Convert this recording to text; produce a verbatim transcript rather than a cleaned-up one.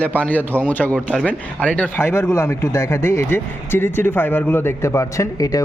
পানিতে ধোয়া মোছা করতে পারবেন। আর এটার ফাইবারগুলো আমি একটু দেখা দিই, এই যে চিরি চিরি ফাইবারগুলো দেখতে পাচ্ছেন, এটা।